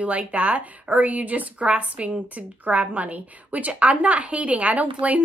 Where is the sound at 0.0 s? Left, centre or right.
Right.